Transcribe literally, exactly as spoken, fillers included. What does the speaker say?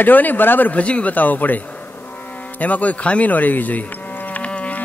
કાઢ્યો નહીં, બરાબર ભજવી બતાવવો પડે, એમાં કોઈ ખામી ન રહેવી જોઈએ.